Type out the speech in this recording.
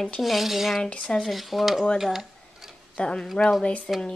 1999, 2004, or the rail base, then.